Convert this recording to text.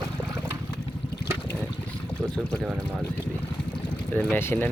প্রচুর পরিমাণে মাছ ভিড়বি। মেশিনে।